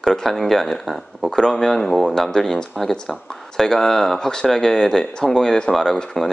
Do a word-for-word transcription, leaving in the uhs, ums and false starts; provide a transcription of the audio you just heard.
그렇게 하는 게 아니라 뭐 그러면 뭐 남들이 인정하겠죠. 제가 확실하게 대- 성공에 대해서 말하고 싶은 거는.